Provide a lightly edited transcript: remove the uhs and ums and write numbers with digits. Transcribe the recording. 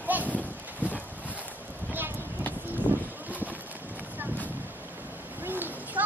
And you can see some green chalk.